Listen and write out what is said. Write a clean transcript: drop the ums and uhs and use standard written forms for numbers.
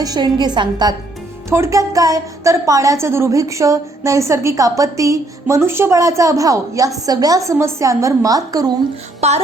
शेंडगे सांगतात. थोडक्यात काय, तर पाण्याचे दुर्भिक्ष, नैसर्गिक आपत्ती, मनुष्यबळाचा अभाव या सगळ्या समस्यांवर मात करून.